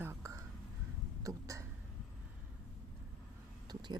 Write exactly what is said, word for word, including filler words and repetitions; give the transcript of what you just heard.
Так, тут, тут я.